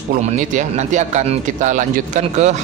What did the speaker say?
10 menit ya. Nanti akan kita lanjutkan ke